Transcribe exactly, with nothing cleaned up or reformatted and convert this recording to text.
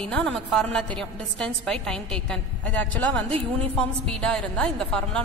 நமக்கு ஃபார்முலா தெரியும், distance by time taken. அது ஆக்சுவலாக வந்து யூனிஃபார்ம் ஸ்பீடாக இருந்தால் இந்த ஃபார்முலா.